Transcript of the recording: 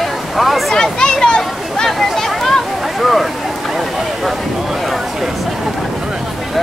Awesome. Sure.